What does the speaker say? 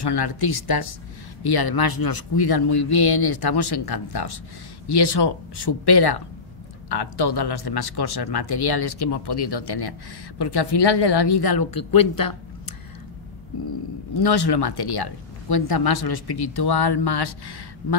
Son artistas y además nos cuidan muy bien, estamos encantados. Y eso supera a todas las demás cosas materiales que hemos podido tener. Porque al final de la vida lo que cuenta no es lo material, cuenta más lo espiritual, más.